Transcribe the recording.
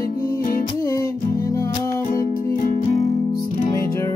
बेनाम थी। C major.